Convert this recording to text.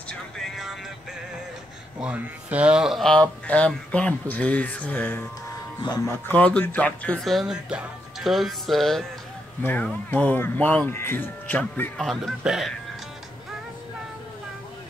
Jumping on the bed. One fell up and bumped his head. Mama called the doctors and the doctor said, no more monkey jumping on the bed.